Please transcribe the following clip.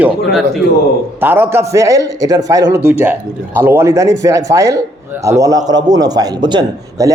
তারকা ফেল, এটার ফাইল হলো দুইটা, আল ওয়ালিদানি ফাইল, আল ওয়াল আকরাবুনা ফাইল, বুঝছেন? তাহলে।